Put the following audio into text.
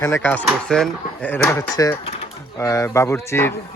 এখানে কাজ করছেন, এটা হচ্ছে বাবুর্চির।